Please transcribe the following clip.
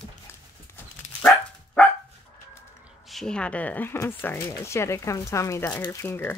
She had to, I'm sorry, she had to come tell me that her finger